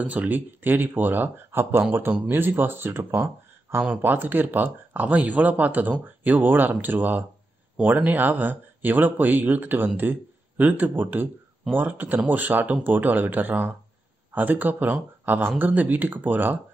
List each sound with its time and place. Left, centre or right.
0.0 s speech: right
4.0 s speech: right